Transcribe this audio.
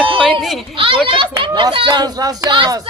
হয়নি। Last chance, last chance.